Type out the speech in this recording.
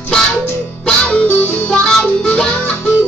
(no speech)